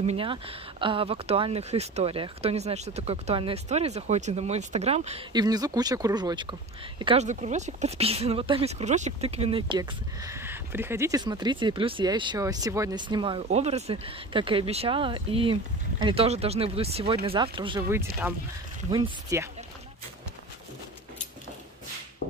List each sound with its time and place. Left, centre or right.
0.0 s speech: right